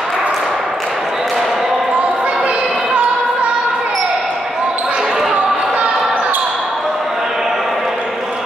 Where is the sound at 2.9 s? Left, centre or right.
Right.